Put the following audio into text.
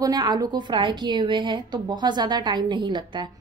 ने आलू को फ्राई किए हुए हैं तो बहुत ज़्यादा टाइम नहीं लगता है।